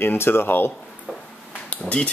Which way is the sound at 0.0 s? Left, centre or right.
Left.